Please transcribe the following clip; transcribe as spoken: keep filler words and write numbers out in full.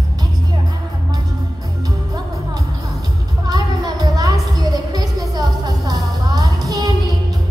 Next year, I want to march in the parade. Welcome home, come. Well, I remember last year the Christmas elves passed out a lot of candy.